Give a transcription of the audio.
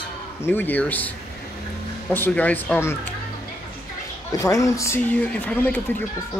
New Year's. Also, guys, if I don't see you, if I don't make a video before.